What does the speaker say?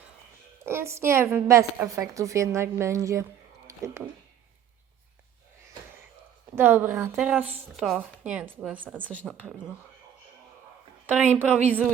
Więc nie wiem, bez efektów jednak będzie. Dobra, teraz to. Nie wiem, co to jest, ale coś na pewno. Trochę improwizuję.